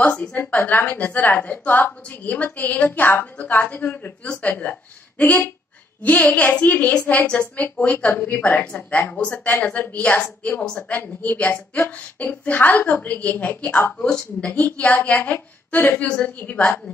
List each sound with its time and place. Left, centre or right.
0.0 s a woman's voice: centre
9.1 s a woman's voice: centre
10.6 s a woman's voice: centre
10.9 s a woman's voice: left
13.9 s a woman's voice: centre
15.0 s a woman's voice: left